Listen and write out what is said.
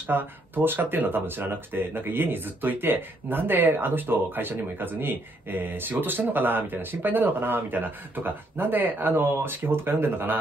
投資家っていうのは多分知らなくて、なんか家にずっといて、なんであの人会社にも行かずに、仕事してんのかなみたいな、心配になるのかなみたいな、とか、なんで四季報とか読んでんのかな。